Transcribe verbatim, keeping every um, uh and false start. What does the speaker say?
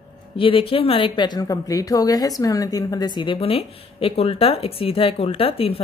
ये देखिए हमारा एक पैटर्न कंप्लीट हो गया है। इसमें हमने तीन फंदे सीधे बुने, एक उल्टा, एक सीधा, एक उल्टा, तीन।